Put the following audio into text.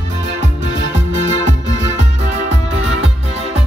(no speech)